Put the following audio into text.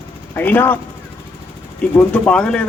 అయినా ఈ గొంతు బాగలేదు.